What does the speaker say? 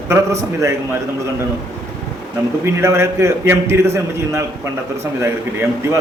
എത്ര എത്ര സംവിധായകന്മാർ നമ്മൾ കണ്ടാണ്. നമുക്ക് പിന്നീട് അവരൊക്കെ MT ഒക്കെ സിനിമ ചെയ്യുന്ന പണ്ടത്തെ സംവിധായകർക്കുണ്ട്. MT.